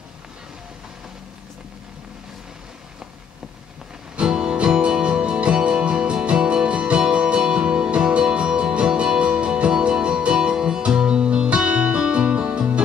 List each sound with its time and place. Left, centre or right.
4.2 s music: centre